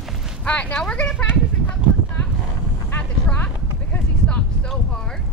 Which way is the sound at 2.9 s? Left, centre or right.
Left.